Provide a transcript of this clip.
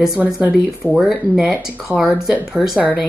This one is going to be 4 net carbs per serving.